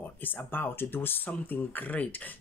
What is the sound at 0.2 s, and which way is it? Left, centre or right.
Speech, left.